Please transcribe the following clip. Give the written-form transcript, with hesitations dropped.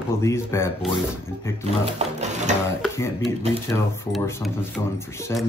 Of these bad boys and picked them up. Can't beat retail for something's going for 70.